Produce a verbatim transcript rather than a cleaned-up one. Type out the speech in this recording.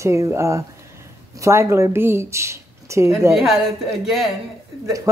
To uh, Flagler Beach. To the And we had it again.